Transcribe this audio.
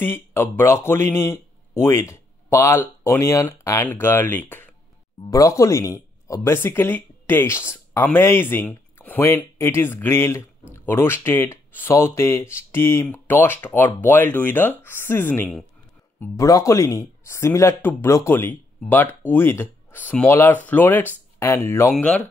See a broccolini with pearl onion and garlic. Broccolini basically tastes amazing when it is grilled, roasted, sauteed, steamed, tossed or boiled with a seasoning. Broccolini similar to broccoli but with smaller florets and longer